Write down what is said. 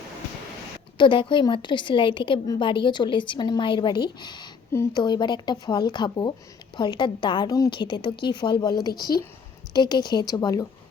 তো দেখো, এই মাত্র সেলাই থেকে বাড়িও চলে এসেছি, মানে মায়ের বাড়ি। তো এবার একটা ফল খাবো, ফলটা দারুণ খেতে। তো কী ফল বলো দেখি, কে কে খেয়েছো বলো।